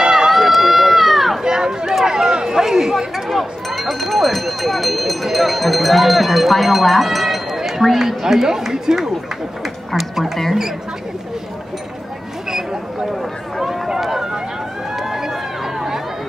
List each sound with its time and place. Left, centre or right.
0.1 s run: centre
1.4 s a sound: right
3.3 s speech: centre
13.6 s run: centre